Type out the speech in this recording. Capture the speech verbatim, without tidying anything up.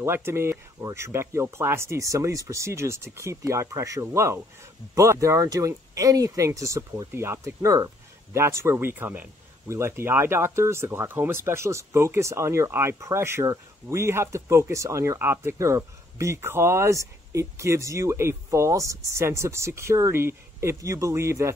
Or a trabeculoplasty, some of these procedures to keep the eye pressure low, but they aren't doing anything to support the optic nerve. That's where we come in. We let the eye doctors, the glaucoma specialists, focus on your eye pressure. We have to focus on your optic nerve because it gives you a false sense of security if you believe that.